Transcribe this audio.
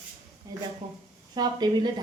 এই দেখো সব টেবিলে।